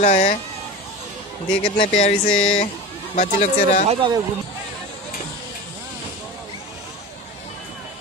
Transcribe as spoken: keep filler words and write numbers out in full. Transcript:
है। देखिए कितने प्यारी से बच्चे लोग चेहरा।